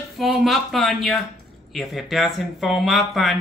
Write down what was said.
Foam up on you. If it doesn't foam up on